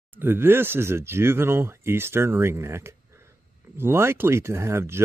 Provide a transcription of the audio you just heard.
This is a juvenile eastern ringneck, likely to have